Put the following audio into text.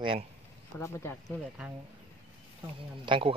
เรียน เขารับมาจากนู่นแหละทางช่องทาง ทางคู